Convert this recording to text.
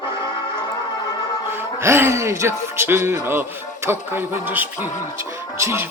Ej, dziewczyno, tokaj będziesz pić, dziś.